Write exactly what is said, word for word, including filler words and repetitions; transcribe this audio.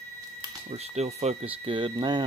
We're still focused good now.